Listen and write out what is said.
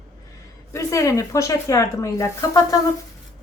Üzerini poşet yardımıyla kapatalım.